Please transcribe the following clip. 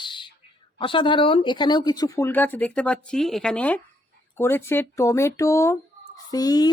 অসাধারণ। এখানেও কিছু ফুল গাছ দেখতে পাচ্ছি। এখানে করেছে টমেটো, সিম।